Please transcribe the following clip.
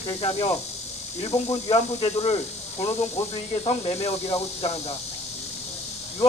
제시하며 일본군 위안부 제도를 고노동 고수익의 성매매업이라고 주장한다.